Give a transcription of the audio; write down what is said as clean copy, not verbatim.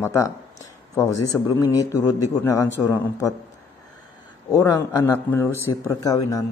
Mata. Fauzi sebelum ini turut dikurniakan seorang 4 orang anak menerusi perkahwinan.